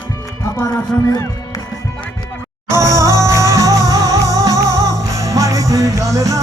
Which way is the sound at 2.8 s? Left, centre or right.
Right.